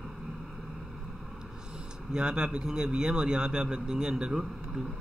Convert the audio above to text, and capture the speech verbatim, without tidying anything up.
यहाँ पे आप लिखेंगे वी एम और यहाँ पे आप रख देंगे under root two.